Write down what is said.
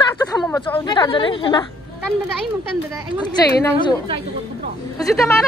ꯆꯥꯛꯇꯣ ꯊꯝꯃꯝꯃꯣ, ꯆꯣ, ꯇꯥꯟꯖꯂꯦ, ꯍꯩꯃꯥ꯫ ꯇꯟꯕꯗ ꯑꯩ ꯑꯃꯨꯛ ꯇꯟꯕꯗ ꯑꯩꯉꯣꯟꯗ ꯆꯩ ꯅꯪꯁꯨ꯫ ꯇ꯭ꯔꯥꯏ ꯇꯧꯕ ꯐꯠꯇ꯭ꯔꯣ? ꯍꯧꯖꯤꯛꯇ ꯃꯥꯅ꯫